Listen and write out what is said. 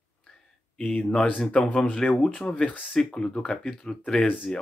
E nós então vamos ler o último versículo do capítulo 13.